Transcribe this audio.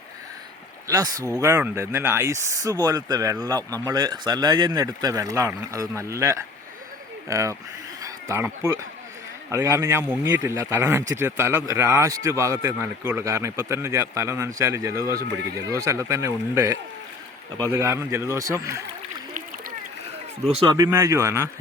നല്ല സുഖമുണ്ട്. ഇന്നലെ ഐസ് പോലത്തെ വെള്ളം, നമ്മൾ സലാജിൽ നിന്ന് എടുത്ത വെള്ളമാണ്. അത് നല്ല തണുപ്പ്. അത് കാരണം ഞാൻ മുങ്ങിയിട്ടില്ല. തല നനച്ചിട്ട് തല ലാസ്റ്റ് ഭാഗത്തെ നനയ്ക്കുള്ളൂ. കാരണം ഇപ്പം തന്നെ തല നനച്ചാൽ ജലദോഷം പിടിക്കും. ജലദോഷം അല്ല തന്നെ ഉണ്ട്. അപ്പോൾ അത് കാരണം ജലദോഷം. दोस्तों, अभी मैं जो है ना।